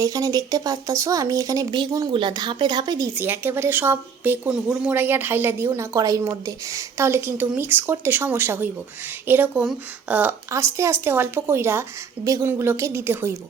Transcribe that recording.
এখানে দেখতে পারতাছো আমি এখানে বেগুনগুলা ধাপে ধাপে দিয়েছি, একেবারে সব বেগুন হুড়মুড়াইয়া ঢাইলা দিও না কড়াইয়ের মধ্যে, তাহলে কিন্তু মিক্স করতে সমস্যা হইব। এরকম আস্তে আস্তে অল্প কইরা বেগুনগুলোকে দিতে হইব।